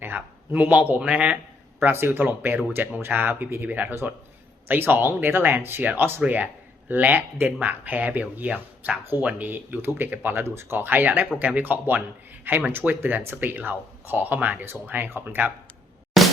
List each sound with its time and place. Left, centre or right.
0.0 s speech: right
1.8 s speech: right
6.2 s speech: right
10.4 s speech: right
16.1 s music: centre